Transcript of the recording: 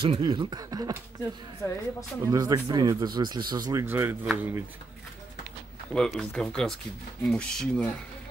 Наверное. У нас так принято, что если шашлык жарить, должен быть кавказский мужчина.